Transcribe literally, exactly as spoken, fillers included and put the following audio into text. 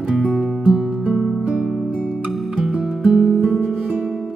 (no speech)